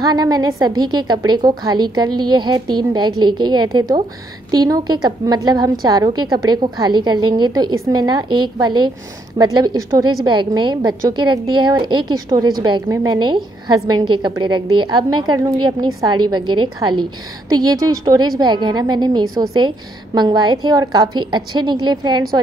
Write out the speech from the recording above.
हाँ ना, मैंने सभी के कपड़े को खाली कर लिए हैं। 3 बैग लेके गए थे तो तीनों के मतलब हम चारों के कपड़े को खाली कर लेंगे। तो इसमें ना एक वाले मतलब स्टोरेज बैग में बच्चों के रख दिया है और एक स्टोरेज बैग में मैंने हस्बैंड के कपड़े रख दिए। अब मैं कर लूँगी अपनी साड़ी वगैरह खाली। तो ये जो स्टोरेज बैग है ना, मैंने मीशो से मंगवाए थे और काफ़ी अच्छे निकले फ्रेंड्स। और